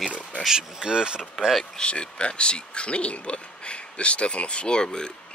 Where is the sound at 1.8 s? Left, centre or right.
Left.